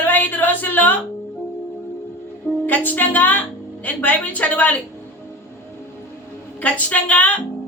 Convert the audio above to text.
65 రోజుల్లో ఖచ్చితంగా నేను బైబిల్ చదవాలి, ఖచ్చితంగా.